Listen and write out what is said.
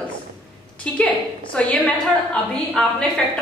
ठीक है। सो ये मेथड अभी आपने फैक्टर।